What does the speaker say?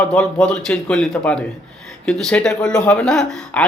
দল বদল চেঞ্জ করে নিতে পারে, কিন্তু সেটা করলে হবে না।